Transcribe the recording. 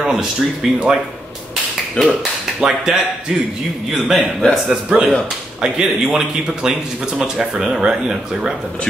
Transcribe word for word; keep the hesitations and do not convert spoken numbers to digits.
On the streets being like, Do it. Like that, dude. You you're the man. That's that's brilliant. Yeah. I get it. You want to keep it clean because you put so much effort in it, right? You know, clear wrap that. But you